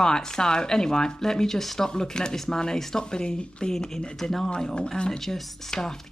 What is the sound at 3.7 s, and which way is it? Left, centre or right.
Speech, centre.